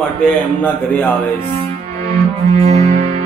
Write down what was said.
માટે એમના ઘરે આવે છે.